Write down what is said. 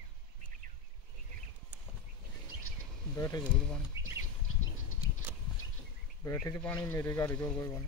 बैठे जो पानी, बैठे जो पानी मेरी गाड़ी जोर कोई।